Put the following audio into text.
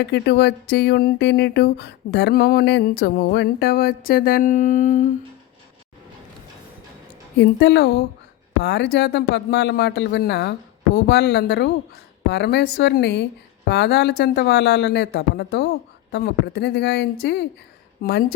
కిటు వచ్చియుంటినిటు ధర్మము నెంచుము వెంట వచ్చెదన్. ఇంతలో పారిజాతం పద్మాల మాటలు విన్న పూబాలందరూ పరమేశ్వరిని పాదాల చెంత వాలాలనే తపనతో తమ ప్రతినిధిగా ఎంచి మంచి.